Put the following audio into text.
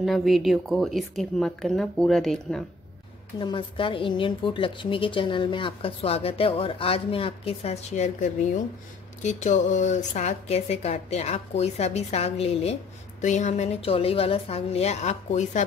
ना वीडियो को स्किप मत करना, पूरा देखना। नमस्कार, इंडियन फूड लक्ष्मी के चैनल में आपका स्वागत है। और आज मैं आपके साथ शेयर कर रही हूँ कि साग कैसे काटते हैं। आप कोई सा भी साग ले लें, तो यहाँ मैंने चौलई वाला साग लिया है। आप कोई सा